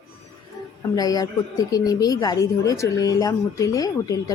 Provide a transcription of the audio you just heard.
আমরা এয়ারপোর্ট থেকে নেমেই গাড়ি ধরে চলে এলাম হোটেলে। হোটেলটা।